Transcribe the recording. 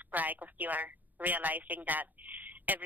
Cry because you are realizing that.